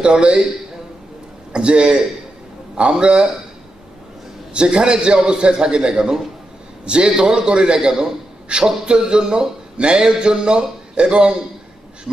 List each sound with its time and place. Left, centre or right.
0.0 s a man's voice: right
1.5 s a man's voice: right
4.6 s a man's voice: right